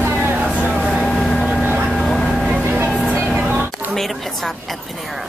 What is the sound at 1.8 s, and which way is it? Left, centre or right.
Vehicle, centre.